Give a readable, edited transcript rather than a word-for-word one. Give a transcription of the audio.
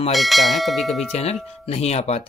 हमारे क्या है, कभी कभी चैनल नहीं आ पाता।